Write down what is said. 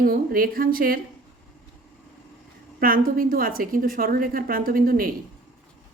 রেখাংশের প্রান্তবিন্দু আছে কিন্তু সরলরেখার প্রান্তবিন্দু নেই।